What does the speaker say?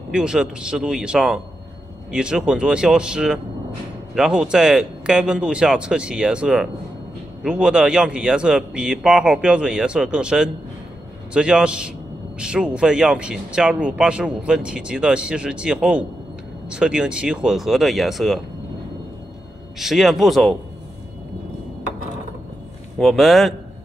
6摄氏度以上，以致混浊消失，然后在该温度下测其颜色。如果的样品颜色比8号标准颜色更深，则将15份样品加入85份体积的稀释剂后，测定其混合的颜色。实验步骤，我们。